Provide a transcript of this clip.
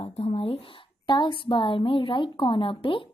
तो हमारे task bar में राइट कॉर्नर पे।